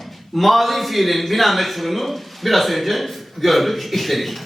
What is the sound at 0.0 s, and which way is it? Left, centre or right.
A man's voice, centre.